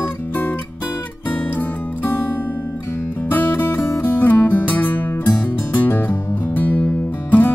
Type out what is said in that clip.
(no speech)